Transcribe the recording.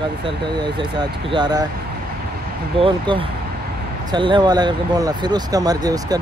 Centre ऐसे ऐसे आज को जा रहा है, बॉल को चलने वाला करके बोलना, फिर उसका मर्जी, उसका।